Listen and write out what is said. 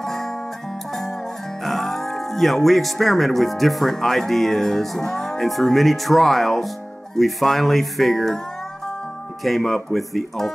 You know, we experimented with different ideas, and through many trials, we finally figured and came up with the